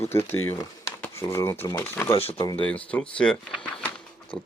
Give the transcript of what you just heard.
Крутити його, щоб вже воно трималося. Ну, далі там йде інструкція. Тут.